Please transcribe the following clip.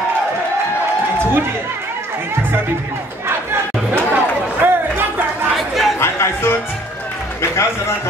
Nti wo deɛ nkasa bebree. I thought because.